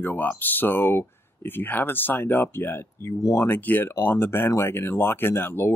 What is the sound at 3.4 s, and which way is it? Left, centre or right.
Speech, left.